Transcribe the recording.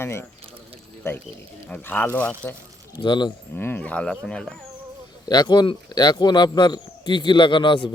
আমি তাই করি। আর ঝালও আছে। ঝাল। ঝাল আছে মেলা। এখন এখন আপনার কি কি লাগানো আছে?